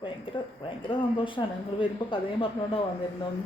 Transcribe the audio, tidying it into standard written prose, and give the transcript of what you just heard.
ഭയങ്കര ഭയങ്കര സന്തോഷമാണ്. നിങ്ങൾ വരുമ്പോൾ കഥയും പറഞ്ഞുകൊണ്ടാണ് വന്നിരുന്നത്.